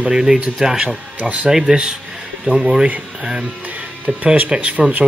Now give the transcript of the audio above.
Somebody who needs a dash, I'll save this, don't worry. The Perspex fronts are